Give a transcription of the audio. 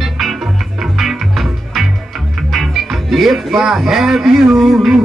If I have you.